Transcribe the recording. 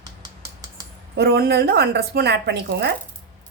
ஒரு 1லேருந்து 1.5 spoon add பண்ணிக்கோங்க.